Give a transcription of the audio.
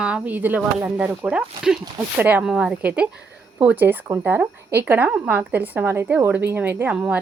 వీధిలో వాళ్ళందరూ కూడా ఇక్కడే అమ్మవారికి అయితే పూజ చేసుకుంటారు. ఇక్కడ మాకు తెలిసిన వాళ్ళైతే ఓడిబియ్యం అయితే అమ్మవారికి.